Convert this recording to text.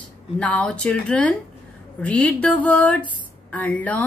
Now children, read the words and learn.